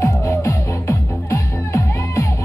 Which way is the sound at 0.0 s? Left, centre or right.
Left.